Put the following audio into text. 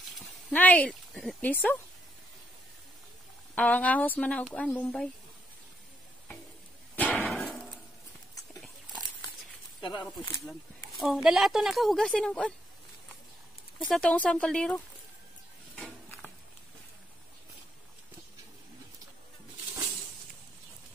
Nay, liso? Ang ahos man na og kuan Bombay. Tara ra po sudlan. Oh, dala ato na ka hugasin ang kuan. Basta tong sang kaldero.